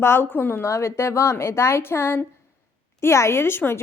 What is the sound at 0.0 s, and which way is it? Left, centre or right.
A woman's voice, left.